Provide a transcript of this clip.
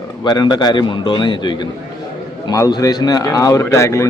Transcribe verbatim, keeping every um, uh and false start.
വരേണ്ട കാര്യമുണ്ടോ എന്ന് ഞാൻ ചോദിക്കുന്നു. മാധു സുരേഷിന് ആ ഒരു ടാഗ്.